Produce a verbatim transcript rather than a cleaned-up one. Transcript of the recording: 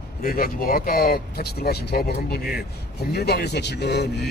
그래가지고 아까 같이 들어가신 조합원 한 분이 법률방에서 지금 이